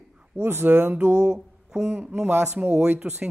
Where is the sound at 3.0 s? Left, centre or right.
Right.